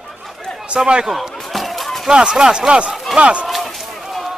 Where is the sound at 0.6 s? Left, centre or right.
Right.